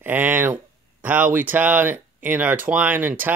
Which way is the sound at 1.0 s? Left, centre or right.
Right.